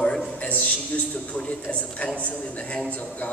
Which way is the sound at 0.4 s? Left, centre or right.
Left.